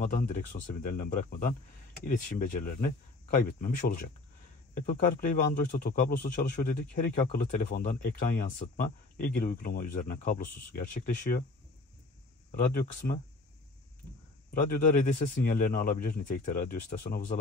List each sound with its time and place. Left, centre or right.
0.0 s speech: left
12.4 s speech: left
14.5 s speech: left